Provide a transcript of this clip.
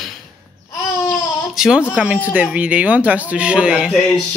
She wants to come into the video. You want us to show you?